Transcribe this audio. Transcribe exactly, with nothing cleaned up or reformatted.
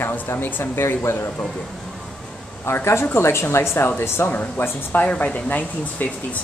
That makes them very weather appropriate. Our casual collection lifestyle this summer was inspired by the nineteen fifties.